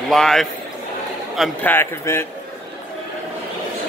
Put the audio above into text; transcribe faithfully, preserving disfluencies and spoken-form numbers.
Live unpack event.